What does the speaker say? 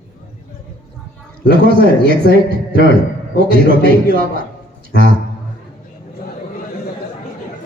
લખો sir, 61 3 Okay. 0 2. Thank you, આભાર. હા.